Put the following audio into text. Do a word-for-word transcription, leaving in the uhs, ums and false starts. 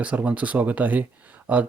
सर्वांचं स्वागत आहे. आज.